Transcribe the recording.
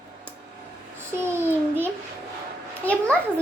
Şimdi ya bunlar.